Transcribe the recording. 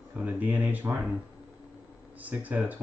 Going to DNH Martin. 6 out of